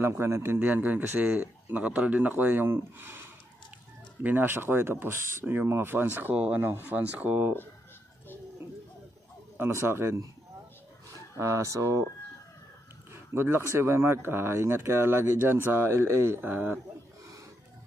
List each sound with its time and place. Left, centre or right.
0.0 s speech: right
6.3 s speech: centre
9.6 s speech: right
11.3 s speech: right
13.3 s speech: right